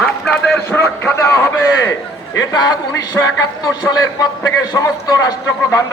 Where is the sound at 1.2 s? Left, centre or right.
Left.